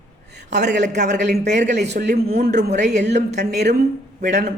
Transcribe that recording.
அவர்களுக்கு அவர்களின் பெயர்களை சொல்லி 3 முறை எள்ளும் தண்ணீரும் விடணும்.